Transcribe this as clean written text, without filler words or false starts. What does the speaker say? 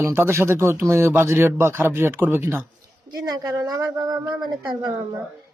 তাদের সাথে তুমি বাজে রিয়াক্ট বা খারাপ রিয়াক্ট করবে কিনা? জি না, কারণ আমার বাবা মা মানে তার বাবা মা।